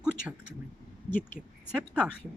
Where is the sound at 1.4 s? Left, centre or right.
Centre.